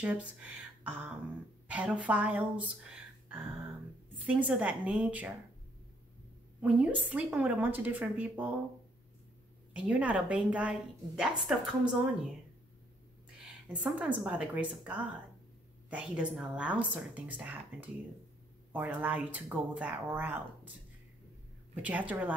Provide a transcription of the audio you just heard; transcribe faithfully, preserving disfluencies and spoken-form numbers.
Um, pedophiles, um, things of that nature. When you're sleeping with a bunch of different people and you're not obeying God, that stuff comes on you. And sometimes by the grace of God, that he doesn't allow certain things to happen to you or allow you to go that route. But you have to realize